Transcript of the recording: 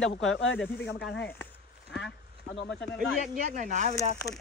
เดี๋ยวผมเดี๋ยวพี่เป็นกรรมการให้ อ่ะเอานมมาชนกัน แยกหน่อยนะเวลาคน